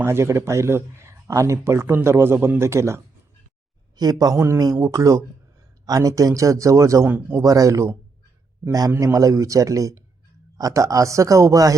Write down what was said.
माझ्याकडे पाहिलं आणि पलटून दरवाजा बंद केला. हे पाहून मी उठलो आणि त्यांच्या जवळ जाऊन उभा राहिलो. मॅमने मला विचारले, आता असं का उभा आहे?